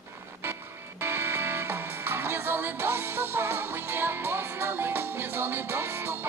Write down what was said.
Вне зоны доступа мы не опознаны, вне зоны доступа.